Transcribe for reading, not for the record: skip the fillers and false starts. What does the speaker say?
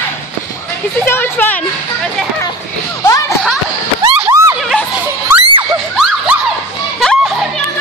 This is so much fun.